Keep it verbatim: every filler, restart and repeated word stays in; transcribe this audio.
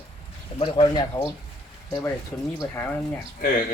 แต่บ่ได้ขออนุญาตเขาแต่บ่ได้ชนมีปัญหามันเนี่ย เออ